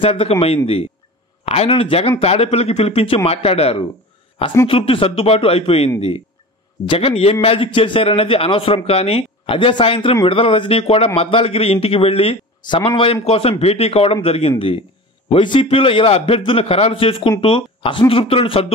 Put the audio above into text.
ప్రశ్నార్థకమైంది. ఆయనను జగన్ తాడేపల్లికి పిలిపించి మాట్లాడారు. అసంతృప్తి సర్దుబాటు అయిపోయింది. జగన్ ఏం మ్యాజిక్ చేశారన్నది అనవసరం. కానీ అదే సాయంత్రం విడదల రజనీ కూడా మద్దాలగిరి ఇంటికి వెళ్లి సమన్వయం కోసం భేటీ కావడం జరిగింది. వైసీపీలో ఇలా అభ్యర్థులను ఖరారు చేసుకుంటూ అసంతృప్తులను సర్దు